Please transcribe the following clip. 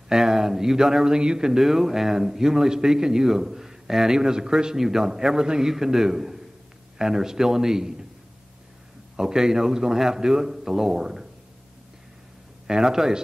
And you've done everything you can do, and humanly speaking, you have, and even as a Christian, you've done everything you can do, and there's still a need. Okay, you know who's going to have to do it? The Lord. And I tell you,